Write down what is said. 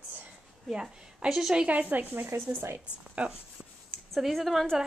Yeah, I should show you guys like my Christmas lights. Oh, so these are the ones that I